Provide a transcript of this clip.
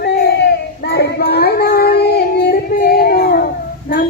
நரிப்பாய் நான் ஏன் இருப்பேனோ? நம்.